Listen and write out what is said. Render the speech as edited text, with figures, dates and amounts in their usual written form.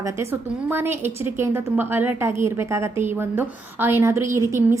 So ತುಂಬಾ ಎಚ್ಚರಿಕೆಯಿಂದ, ತುಂಬ ಅಲರ್ಟ್ ಆಗಿ ಇರಬೇಕಾಗತ್ತೆ. ಈ ಒಂದು ಏನಾದರೂ ಈ ರೀತಿ ಮಿಸ್.